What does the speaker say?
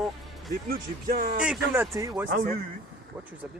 Des pneus que j'ai bien éclaté, ouais, c'est ça. Oui. Ouais, tu les as bien.